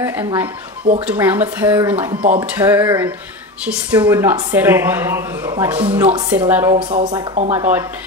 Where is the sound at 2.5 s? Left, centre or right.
Centre.